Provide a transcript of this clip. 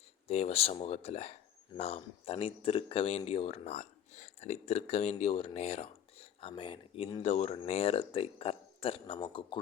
தேவ சமூகத்தில் நாம் தனித்திருக்க வேண்டிய ஒரு நாள், தனித்திருக்க வேண்டிய ஒரு நேரம். ஆமென். இந்த ஒரு நேரத்தை கர்த்தர் நமக்கு.